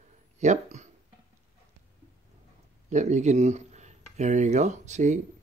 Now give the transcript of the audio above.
Yep. Yep, you can, there you go. See?